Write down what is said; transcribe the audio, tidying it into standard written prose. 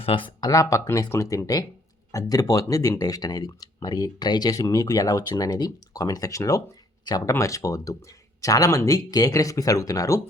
Sauce అలా పక్కన వేసుకుని తింటే అద్దరిపోతుంది దీని టేస్ట్ అనేది. మరి ట్రై చేసి మీకు ఎలా వచ్చిందనేది కామెంట్ సెక్షన్లో చెప్పడం మర్చిపోవద్దు. చాలామంది కేక్ రెసిపీస్ అడుగుతున్నారు.